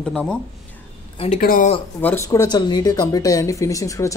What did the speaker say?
ఉంటున్నాము. అండ్ ఇక్కడ వర్క్స్ కూడా చాలా నీట్గా కంప్లీట్ అయ్యాయండి. ఫినిషింగ్స్ కూడా.